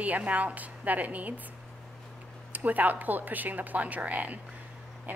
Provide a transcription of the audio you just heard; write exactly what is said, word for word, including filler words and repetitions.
The amount that it needs without pull, pushing the plunger in. And